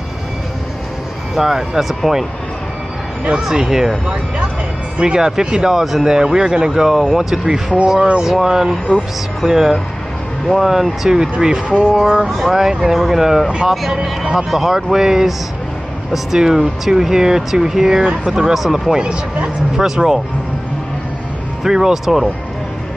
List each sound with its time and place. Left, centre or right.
1.3 s speech: centre
3.4 s speech: centre
4.9 s speech: centre
12.3 s speech: centre
13.5 s speech: centre
14.3 s speech: centre
21.6 s speech: centre